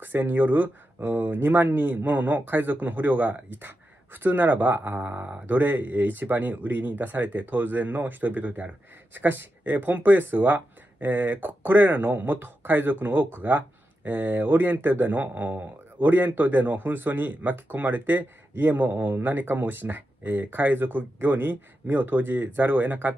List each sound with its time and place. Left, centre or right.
0.0 s speech: right